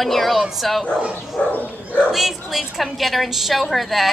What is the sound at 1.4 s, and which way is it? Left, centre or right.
Speech, left.